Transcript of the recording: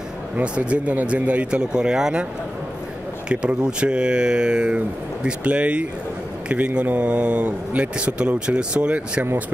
La nostra azienda è un'azienda italo-coreana che produce display che vengono letti sotto la luce del sole. Siamo